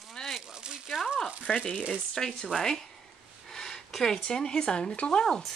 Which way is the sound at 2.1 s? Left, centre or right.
Centre.